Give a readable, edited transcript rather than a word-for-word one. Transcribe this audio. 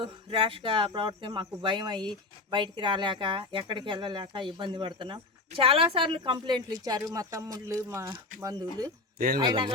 ర్యాష్గా ప్రవర్తన మాకు భయం అయ్యి బయటికి రాలేక ఎక్కడికి వెళ్ళలేక ఇబ్బంది పడుతున్నాం. చాలాసార్లు కంప్లైంట్లు ఇచ్చారు మా తమ్ముళ్ళు, మా బంధువులు. అయినా.